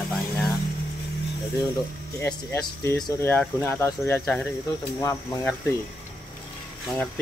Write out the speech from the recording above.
Tanya. Jadi untuk CS di Suryaguna atau Surya Jangkrik itu semua mengerti.